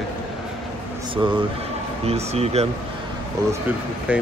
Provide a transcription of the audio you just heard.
So you see again all those beautiful paintings.